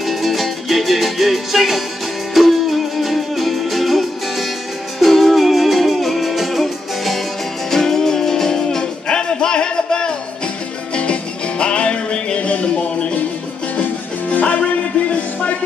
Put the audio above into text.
Yeah, yeah, yeah. Sing it. Ooh, ooh, ooh. And if I had a bell, I ring it in the morning. I ring it to smite.